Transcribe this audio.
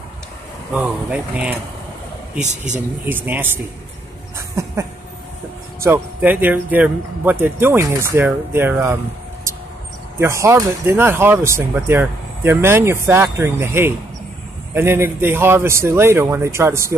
Oh, that man, he's nasty. So they're what they're doing is they're not harvesting, but they're manufacturing the hate, and then they harvest it later when they try to steal.